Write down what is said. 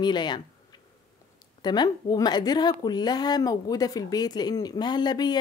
يعني. تمام. ومقاديرها كلها موجودة في البيت، لأن مهلبية.